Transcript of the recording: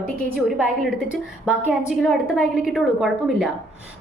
30 kg ഒരു ബാഗിൽ എടുത്തിട്ട് ബാക്കി 5 കിലോ അടുത്ത ബാഗിലേക്ക് ഇട്ടോളൂ, കുഴപ്പമില്ല.